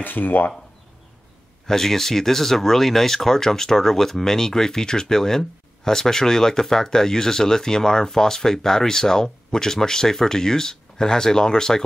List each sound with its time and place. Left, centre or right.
0.0 s speech: left
1.7 s speech: centre